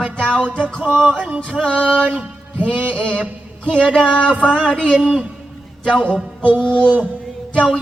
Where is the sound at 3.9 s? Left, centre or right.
Left.